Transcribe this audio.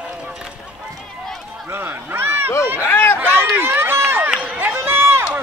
Run, run. Go. Ah, baby! Every man!